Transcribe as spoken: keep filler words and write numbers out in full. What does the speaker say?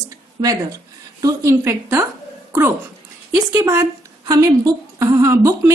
Weather to infect the crop. इसके बाद हमें बुक बुक में।